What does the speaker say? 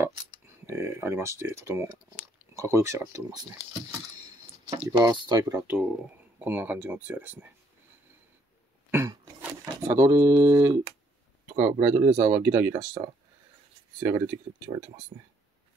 ありまして、とてもかっこよく仕上がっておりますね。リバースタイプだと、こんな感じのツヤですね。サドルとかブライドルレザーはギラギラしたツヤが出てくるって言われてますね。